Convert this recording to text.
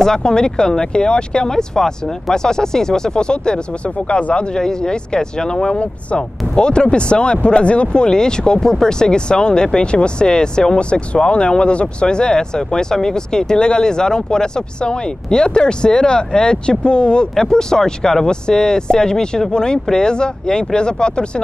Casar com um americano, né? Que eu acho que é mais fácil, né? Mais fácil assim, se você for solteiro, se você for casado, já esquece, já não é uma opção. Outra opção é por asilo político ou por perseguição, de repente você ser homossexual, né? Uma das opções é essa. Eu conheço amigos que se legalizaram por essa opção aí. E a terceira é tipo, é por sorte, cara, você ser admitido por uma empresa e a empresa patrocinar.